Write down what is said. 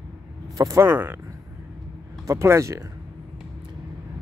For fun, for pleasure.